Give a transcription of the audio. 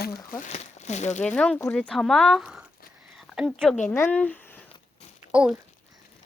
여기는 구데타마, 안쪽에는 오.